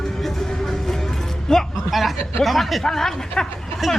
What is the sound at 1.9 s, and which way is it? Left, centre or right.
Speech, centre.